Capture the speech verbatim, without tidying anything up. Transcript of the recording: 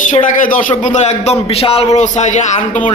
টাকায় দর্শক বন্ধুরা, একদম বিশাল বড় সাইজের আনকমন।